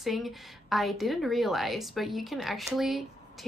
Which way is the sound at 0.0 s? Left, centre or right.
Centre.